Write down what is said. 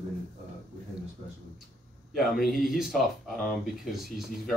With him especially. Yeah, I mean, he's tough because he's very.